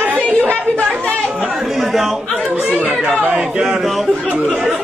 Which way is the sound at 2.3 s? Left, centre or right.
Right.